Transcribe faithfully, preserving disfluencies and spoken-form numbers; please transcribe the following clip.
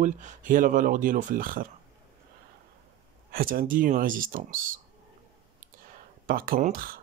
هي la valeur ديالو في الآخر، حيت عندي une résistance. Par contre.